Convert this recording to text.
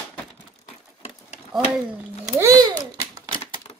Oj, nu.